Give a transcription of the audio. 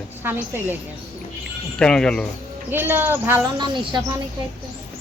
স্বামী চলে গেছে। কেন গেল? গেল ভালো না, নেশা পানি খাইতে।